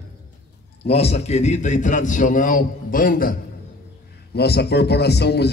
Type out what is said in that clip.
Nossa querida e tradicional banda, nossa corporação musical.